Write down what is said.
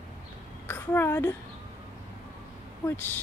Crud, which